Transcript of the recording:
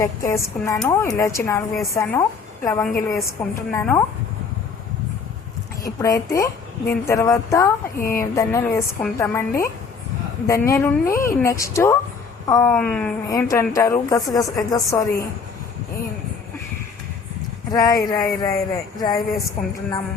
చెక్క వేసుకున్నాను, ఇలాచి 4 వేసాను, లవంగిలు వేసుకుంటున్నాను. ఇప్పుడైతే దీని తర్వాత ఈ ధనియాలు వేసుకుంటామండి. ధనియాలుని నెక్స్ట్ ఏంటంటారు, గసగస సారీ రాయి రాయి రాయి రాయి రాయి వేసుకుంటున్నాము.